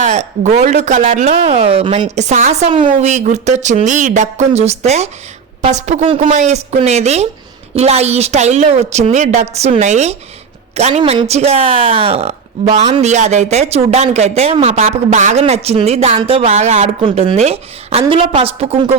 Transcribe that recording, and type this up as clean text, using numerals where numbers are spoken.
Gold కలర్లో సాహసం movie గుర్తొచ్చింది ఈ డక్కును చూస్తే. పసుపు కుంకుమ వేసుకునేది ఇలా ఈ స్టైల్లో వచ్చింది. డక్స్ ఉన్నాయి కానీ మంచిగా బాగుంది. అదైతే చూడ్డానికైతే మా పాపకు బాగా నచ్చింది. దాంతో బాగా ఆడుకుంటుంది. అందులో పసుపు కుంకుమ.